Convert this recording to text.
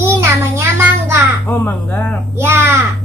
Ini namanya mangga. Oh, mangga. Ya.